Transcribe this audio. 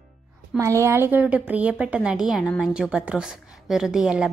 മലയാളികളുടെ പ്രിയപ്പെട്ട നടിയാണ് മഞ്ജു പത്രോസ്. വെറുതെയല്ല.